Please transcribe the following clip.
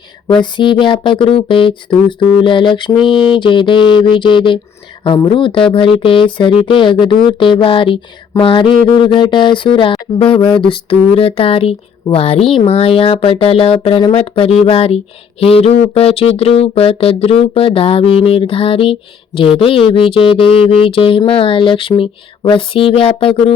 वसी व्यापक रूपे स्थूल लक्ष्मी जय देवी जय देव. अमृत भरिते सरिते अगदूरते वारी, मारी दुर्घट सुरा भव दुस्तूर तारी. वारी माया पटल प्रणमत परिवारी, हे रूप चिद्रूप तद्रूप दावी निर्धारी. जय देवी जय देवी जय महालक्ष्मी. वसी व्यापक.